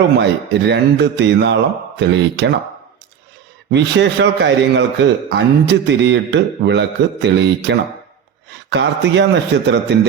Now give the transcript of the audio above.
2 തീനാളം തെളിയിക്കണം. വിശേഷാൽ കാര്യങ്ങൾക്ക് 5 തിരിയിട്ട് വിളക്ക് തെളിയിക്കണം. കാർത്തിക നക്ഷത്രത്തിന്റെ